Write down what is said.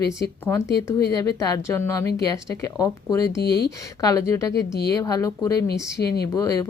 বেশিক্ষণ তেতো হয়ে যাবে, তার জন্য আমি গ্যাসটাকে অফ করে দিয়েই কালো জিরেটাকে দিয়ে ভালো করে মিশিয়ে নিব।